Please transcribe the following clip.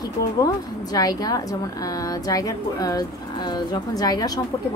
কি করব? জায়গা, যেমন জায়গার, যখন জায়গা সম্পর্কে।